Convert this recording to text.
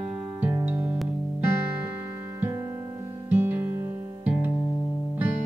(no speech)